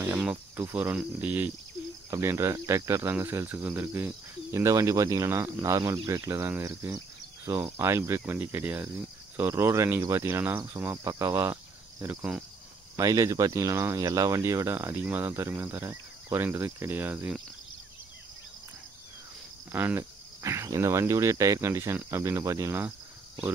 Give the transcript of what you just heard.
MF 241 DI அப்படின்ற tractor தாங்க சேல்ஸுக்கு வந்திருக்கு. இந்த வண்டி பார்த்திங்கன்னா நார்மல் பிரேக்கில் தாங்க இருக்குது. So oil break வண்டி கிடையாது. So road running பார்த்திங்கன்னா சும்மா பக்காவாக இருக்கும். மைலேஜ் பார்த்திங்கன்னா எல்லா வண்டியை விட அதிகமாக தான் தருமே தர குறைந்தது கிடையாது. அண்ட் இந்த வண்டியுடைய டயர் கண்டிஷன் அப்படின்னு பார்த்தீங்கன்னா ஒரு